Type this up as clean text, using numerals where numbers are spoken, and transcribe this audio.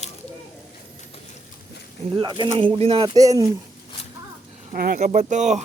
Ang laki ng huli natin. Mga kabato.